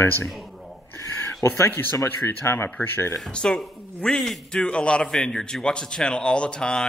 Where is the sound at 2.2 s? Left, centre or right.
Left.